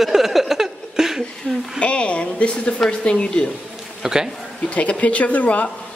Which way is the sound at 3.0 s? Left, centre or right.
Centre.